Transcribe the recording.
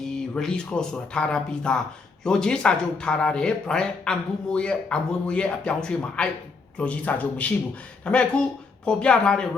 release clause ဆိုတာထားထားပြီးသားလျော်ကြေးစာချုပ်ထားထားတဲ့ Brian Mbeumo ရဲ့အပြောင်းရွှေ့မှာအဲ့လျော်ကြေးစာချုပ်မရှိဘူး။ဒါပေမဲ့အခုဖော်ပြထားတဲ့